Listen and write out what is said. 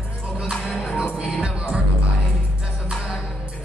Smoke again, little weed never hurt nobody. That's a fact.